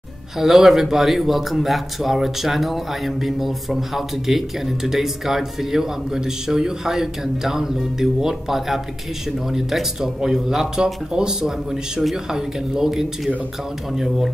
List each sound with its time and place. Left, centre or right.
0.4 s speech: centre